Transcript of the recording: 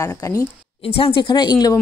ꯇꯥꯔꯛꯀꯅꯤ꯫ ꯏꯟꯁꯥꯡꯁꯦ ꯈꯔ ꯏꯪꯂꯕ